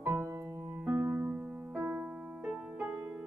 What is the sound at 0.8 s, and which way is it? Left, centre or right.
Music, right.